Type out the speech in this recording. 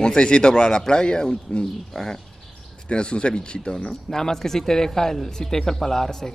Un seisito para la playa, ajá. Si tienes un cevichito, ¿no? Nada más que sí te deja el paladar seco.